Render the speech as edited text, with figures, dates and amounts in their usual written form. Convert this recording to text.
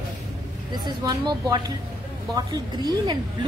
This is one more bottle green and blue.